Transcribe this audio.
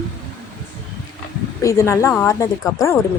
இப்போ இது நல்லா ஆறுனதுக்கப்புறம் ஒரு